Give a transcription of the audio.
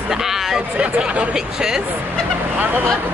The ads and take more pictures.